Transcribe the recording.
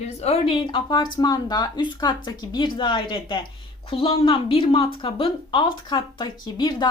Örneğin apartmanda üst kattaki bir dairede kullanılan bir matkabın alt kattaki bir